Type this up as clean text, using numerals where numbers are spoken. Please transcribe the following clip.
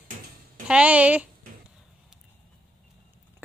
Hey.